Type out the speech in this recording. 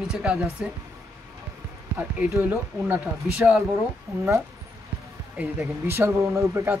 নিচে কাজ আছে। আর এটা হলো ওড়নাটা, বিশাল বড় ওড়না। এই যে দেখেন বিশাল বড় ওড়নার উপরে কাজ।